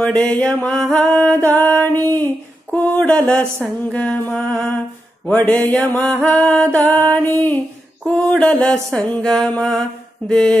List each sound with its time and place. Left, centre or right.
0.0 s mantra: centre
1.4 s mantra: left
3.9 s mantra: centre
8.0 s mantra: centre